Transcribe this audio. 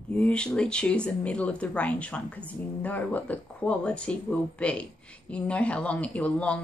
Usually choose a middle of the range one because you know what the quality will be. You know how long your long